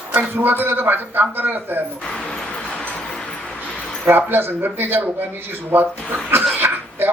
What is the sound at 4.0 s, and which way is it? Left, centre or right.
Speech, right.